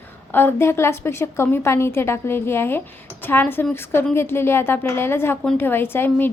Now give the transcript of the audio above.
अर्ध्या ग्लासपेक्षा कमी पाणी इथे टाकलेली आहे. छान असं मिक्स करून घेतलेली आहे. आता आपल्याला याला झाकून ठेवायचं आहे.